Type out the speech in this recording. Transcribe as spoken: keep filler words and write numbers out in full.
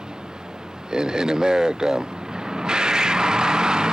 In, in America.